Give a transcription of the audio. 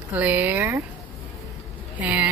Claire. And